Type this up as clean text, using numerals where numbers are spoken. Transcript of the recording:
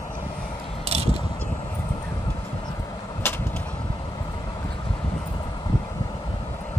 (no speech)